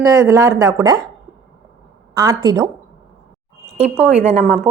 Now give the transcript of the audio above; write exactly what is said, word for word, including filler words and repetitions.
இதெல்லாம் இருந்தால் கூட ஆற்றிடும். இப்போது இதை நம்ம.